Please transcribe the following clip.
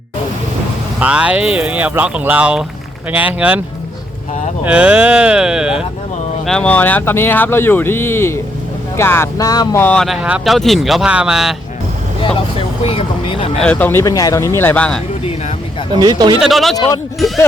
ไปเป็นไง vlog ของเราเป็นไงเงิน ครับผม เออ ครับหน้ามอ หน้ามอนะครับ ตอนนี้นะครับเราอยู่ที่กาดหน้ามอนะครับ เจ้าถิ่นเขาพามา เนี่ยเราเซลฟี่กันตรงนี้หน่อยไหม เออตรงนี้เป็นไงตรงนี้มีอะไรบ้างอ่ะ นี่ดูดีนะ มีการ ตรงนี้จะโดนรถชน